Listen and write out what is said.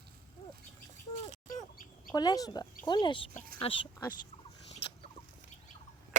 কোলে আসবা, কোলে আসবা, আসো আসো।